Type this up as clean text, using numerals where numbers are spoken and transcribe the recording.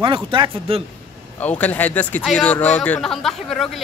وأنا كنت قاعد في الظل. أو كان هيداس كتير. أيوه. الراجل. كنا هنضحي بالراجل.